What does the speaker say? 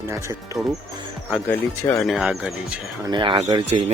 છે થોડું આ ગલી છે અને આ ગલી છે અને આગળ જઈને.